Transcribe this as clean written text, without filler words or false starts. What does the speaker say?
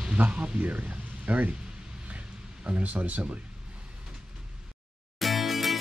The hobby area. Alrighty, I'm going to start assembly.